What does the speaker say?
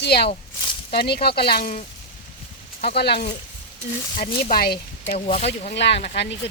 จียว ตอนนี้เขากำลัง อันนี้ใบ แต่หัวเขาอยู่ข้างล่างนะคะ นี่คือ